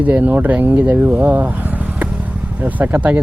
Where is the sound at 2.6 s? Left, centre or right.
Right.